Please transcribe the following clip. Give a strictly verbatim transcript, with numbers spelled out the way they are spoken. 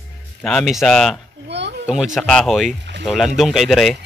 Naami sa tungod sa kahoy. So landong kay dire.